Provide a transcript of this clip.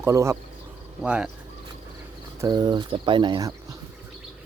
ก็รู้ครับ ว่า เธอจะไปไหนนะครับ